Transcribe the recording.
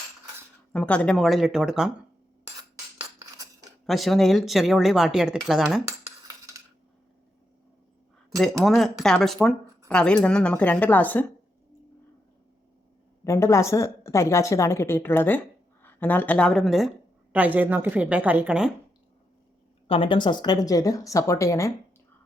നമുക്കതിന്റെ മുകളിൽ ഇട്ട് കൊടുക്കാം. പശു നെയ്യിൽ ചെറിയ ഉള്ളി വാട്ടിയെടുത്തിട്ടുള്ളതാണ്. ഇത് 3 ടേബിൾ സ്പൂൺ റവയിൽ നിന്നും നമുക്ക് 2 ഗ്ലാസ് തരി കാച്ചിയതാണ് കിട്ടിയിട്ടുള്ളത്. എന്നാൽ എല്ലാവരും ഇത് ട്രൈ ചെയ്ത് നോക്കി ഫീഡ്ബാക്ക് അറിയിക്കണേ. കമൻറ്റും സബ്സ്ക്രൈബും ചെയ്ത് സപ്പോർട്ട് ചെയ്യണേ.